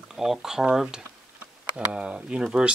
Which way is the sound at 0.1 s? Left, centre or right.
Centre.